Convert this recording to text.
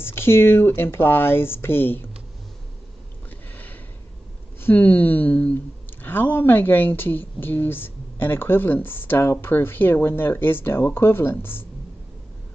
Q implies P. How am I going to use an equivalence style proof here when there is no equivalence?